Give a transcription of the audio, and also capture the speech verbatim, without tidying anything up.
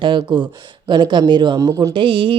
పంటకు కనుక మీరు అమ్ముకుంటే ఈ.